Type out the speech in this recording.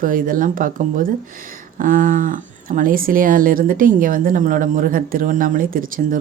இதெல்லாம் பார்க்கும்போது மலேசியாவில் இருந்துட்டு இங்கே வந்து நம்மளோட முருகர் திருவண்ணாமலை திருச்செந்தூர்.